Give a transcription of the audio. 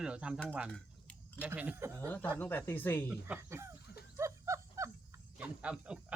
เหรอทำทั้งวัน ได้แค่นี้ เออทำตั้งแต่ตี 4 เห็นทำทั้งวัน